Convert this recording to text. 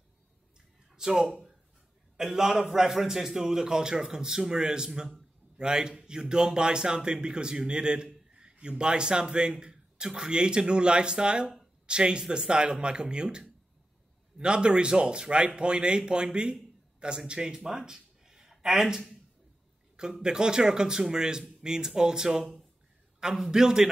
So a lot of references to the culture of consumerism, right? You don't buy something because you need it. You buy something to create a new lifestyle, change the style of my commute. Not the results, right? Point A, point B, doesn't change much. And the culture of consumerism means also I'm building